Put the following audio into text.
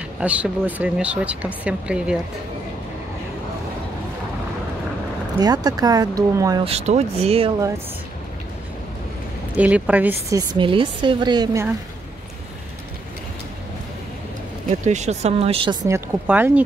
Ошиблась ремешочком. Всем привет. Я такая думаю, что делать? Или провести с Мелиссой время. Это еще со мной сейчас нет купальника.